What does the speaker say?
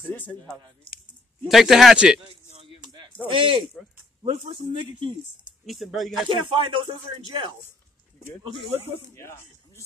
It is his house. Take the hatchet. Hey, look for some nigga keys. Ethan, bro, you I can't find those. Those are in jail. You good? Okay, look for some. Yeah.